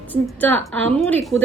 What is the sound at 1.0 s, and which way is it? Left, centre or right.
Speech, centre.